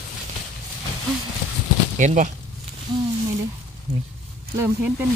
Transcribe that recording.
เห็นปะ นี่เด้ นี่ เริ่มเห็นเป็น